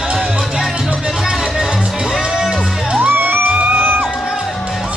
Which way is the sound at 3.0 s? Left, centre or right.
Right.